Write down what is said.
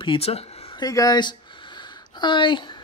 Pizza. Hey guys. Hi.